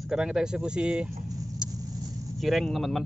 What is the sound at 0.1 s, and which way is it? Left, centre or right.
Speech, centre.